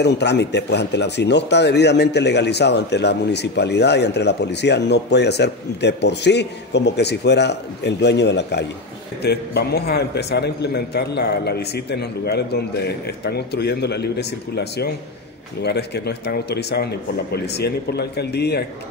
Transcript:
Un trámite, pues, si no está debidamente legalizado ante la municipalidad y ante la policía, no puede hacer de por sí como que si fuera el dueño de la calle. Vamos a empezar a implementar la visita en los lugares donde están obstruyendo la libre circulación, lugares que no están autorizados ni por la policía ni por la alcaldía.